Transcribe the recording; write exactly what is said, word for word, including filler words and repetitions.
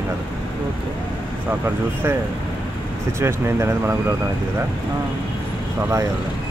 కాదు. Okay. So అక్కడ చూస్తే సిచ్యువేషన్ ఏంది అనేది మనకు కూడా అర్థమవుతుంది కదా. సో అలా వెళ్దాం.